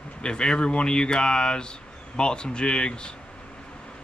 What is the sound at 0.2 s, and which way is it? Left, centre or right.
Speech, left.